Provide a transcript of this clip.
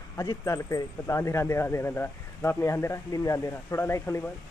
अजीब सा लगता है, मतलब अंधेरा अंधेरा अंधेरा अंधेरा, रात में अंधेरा, दिन में अंधेरा, थोड़ा लाइट होने के बाद।